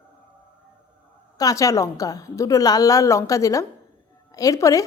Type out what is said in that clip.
কাঁচা লঙ্কা, দুটো লাল লাল লঙ্কা দিলাম। এরপরে